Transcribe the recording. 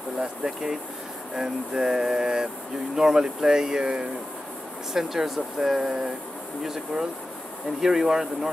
The last decade, and you normally play centers of the music world, and here you are in the North.